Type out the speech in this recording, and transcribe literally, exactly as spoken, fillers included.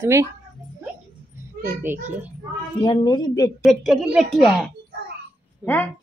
में ये देखिए, यह मेरी बेटे की बेटी है, हैं?